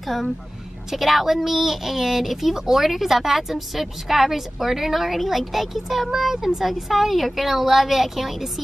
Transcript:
Come check it out with me. And if you've ordered, because I've had some subscribers ordering already, like, thank you so much. I'm so excited. You're gonna love it. I can't wait to see